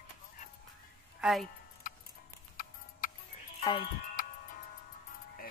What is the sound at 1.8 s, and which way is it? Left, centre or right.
Music, left.